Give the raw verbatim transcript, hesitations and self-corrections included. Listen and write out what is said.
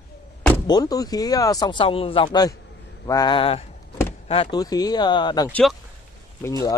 Bốn túi khí song song dọc đây và hai túi khí đằng trước. Mình ngửa.